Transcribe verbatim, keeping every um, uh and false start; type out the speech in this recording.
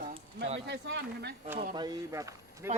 ไม่ไม่ใช่ซ่อนใช่ไหม เอ่อไปแบบ